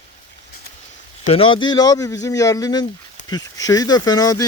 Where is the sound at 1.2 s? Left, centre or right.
Centre.